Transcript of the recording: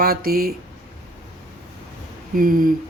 Chapati.